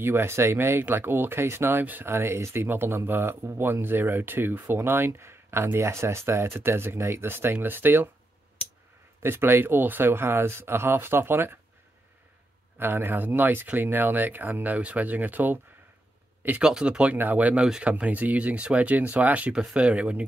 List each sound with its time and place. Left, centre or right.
0.0 s speech: right
9.2 s speech: right
12.7 s speech: right
16.6 s speech: centre